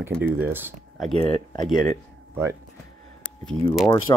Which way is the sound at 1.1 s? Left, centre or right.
Centre.